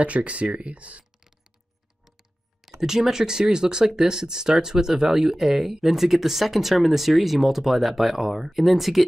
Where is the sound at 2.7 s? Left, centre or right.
Centre.